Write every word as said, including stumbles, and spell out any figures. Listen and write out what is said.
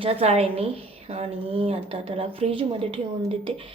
चाळीनी आणि आता त्याला फ्रीजमध्ये ठेवून देते.